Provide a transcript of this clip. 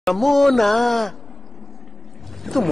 Mona.